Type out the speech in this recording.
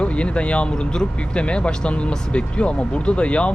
Yeniden yağmurun durup yüklemeye başlanılması bekliyor ama burada da yağmur